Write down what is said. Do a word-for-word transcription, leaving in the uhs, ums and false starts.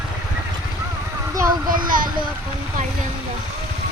देवगडला आलो आपण पहिल्यांदा.